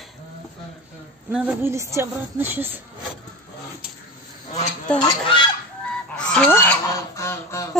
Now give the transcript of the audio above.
Надо вылезти обратно сейчас. Так. Все.